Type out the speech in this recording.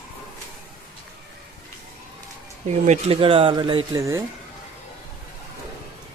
ఇక మెట్లు కూడా లైట్లు ఇది.